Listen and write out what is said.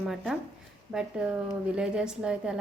అనమాట. బట్ విలేజెస్లో అయితే ఎలా